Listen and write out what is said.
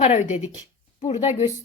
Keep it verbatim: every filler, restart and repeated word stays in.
Para ödedik. Burada göster.